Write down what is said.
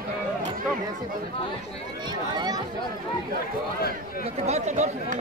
Znači, baca došao.